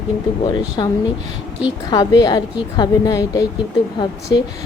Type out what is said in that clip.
কিন্তু বরের সামনে কি খাবে আর কি খাবে না এটাই কিন্তু ভাবছে।